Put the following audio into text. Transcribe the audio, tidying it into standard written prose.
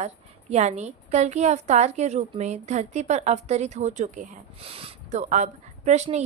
यानी कल्कि अवतार के रूप में धरती पर अवतरित हो चुके हैं। तो अब प्रश्न।